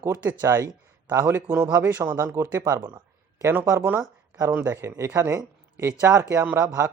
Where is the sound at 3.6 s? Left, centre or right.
Right.